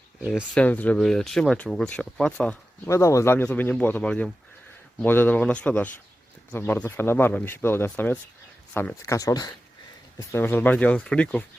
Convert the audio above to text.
sens, żeby je trzymać, czy w ogóle to się opłaca. No wiadomo, dla mnie to by nie było, to bardziej młode dawało na sprzedaż. To bardzo fajna barwa, mi się podoba ten samiec. Samiec, kaczor. Jestem może bardziej od królików.